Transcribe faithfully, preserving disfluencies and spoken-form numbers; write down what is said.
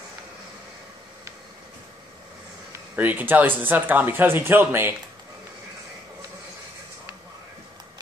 Or you can tell he's a Decepticon because he killed me.